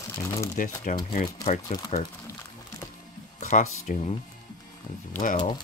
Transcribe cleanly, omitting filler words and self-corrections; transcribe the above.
I know this down here is parts of her costume as well.